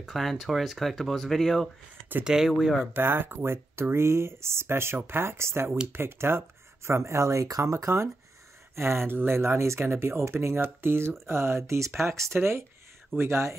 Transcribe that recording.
Clan Torres Collectibles video. Today we are back with three special packs that we picked up from LA Comic-Con, and Leilani is going to be opening up these packs today. We got